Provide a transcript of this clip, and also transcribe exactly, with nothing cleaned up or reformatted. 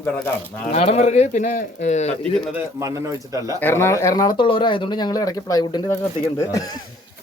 വിറകാണ്. നാടൻ വിറക്. പിന്നെ ഏഹ്, കത്തിക്കുന്നത് മണ്ണെണ്ണ വെച്ചിട്ടല്ല. എറണാ എറണാകുളത്തുള്ളവരായതുകൊണ്ട് ഞങ്ങൾ ഇടയ്ക്ക് പ്ലൈവുഡിന്റെ ഇതൊക്കെ കത്തിക്കുന്നുണ്ട്.